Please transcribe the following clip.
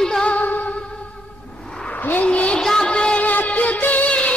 ভেঙে যাবে একদিন।